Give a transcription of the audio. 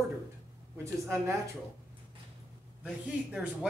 Ordered, which is unnatural. The heat, there's